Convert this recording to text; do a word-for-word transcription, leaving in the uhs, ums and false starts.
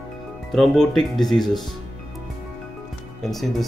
Thrombotic diseases. You can see this.